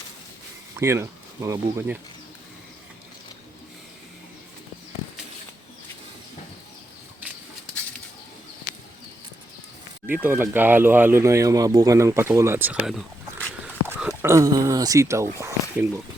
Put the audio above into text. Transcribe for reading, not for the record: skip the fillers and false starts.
Yan oh, mga bunga niya. Dito nagkahalo-halo na yung mga bunga ng patola at saka ano, sitaw. Yan po.